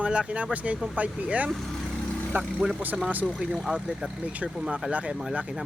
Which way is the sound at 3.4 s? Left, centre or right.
Right.